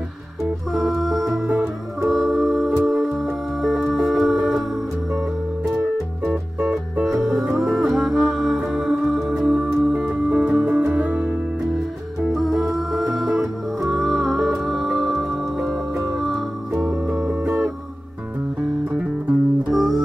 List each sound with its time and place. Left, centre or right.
0.7 s music: centre
1.5 s music: right
2.0 s music: centre
5.7 s music: centre
6.6 s music: centre
7.1 s music: centre
10.8 s music: right
12.3 s music: centre
16.9 s music: right
18.9 s music: centre
19.7 s music: centre